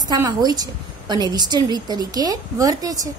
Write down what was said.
અવસ્થામાં હોય છે અને વ્હીટસ્ટન બ્રિજ તરીકે વર્તે છે.